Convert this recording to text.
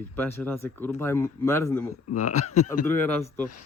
Перший раз як рубаємо, мерзнемо, Да. а другий раз то.